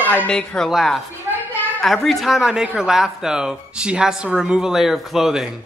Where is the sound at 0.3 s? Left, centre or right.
Centre.